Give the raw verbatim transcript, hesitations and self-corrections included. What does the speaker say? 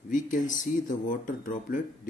We can see the water droplet.